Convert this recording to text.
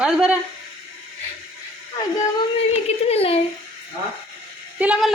वाच बरं. अगं मम्मी, मी किती आहे? तिला म्हणलं.